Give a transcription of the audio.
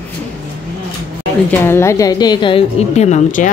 Bây giờ lấy đây đây cái ít tiền mà một trẻ.